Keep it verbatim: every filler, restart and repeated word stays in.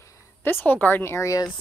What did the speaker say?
This whole garden area is